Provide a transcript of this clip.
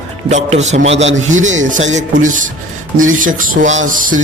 Doctor समाधान हिरे, सहाय्यक police निरीक्षक सुहास.